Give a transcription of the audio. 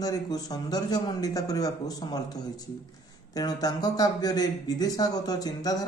ନାରୀକୁ ସୌନ୍ଦର୍ଯ୍ୟମଣ୍ଡିତା କରିବାକୁ ସମର୍ଥ ହୋଇଛି। ତେଣୁ ତାଙ୍କ କାବ୍ୟରେ ବିଦେଶାଗତ ଚିନ୍ତାଧାରା।